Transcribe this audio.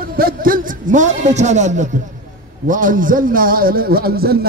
በግልጽ ማወቅ መቻል አለብን። ወአንዘልና።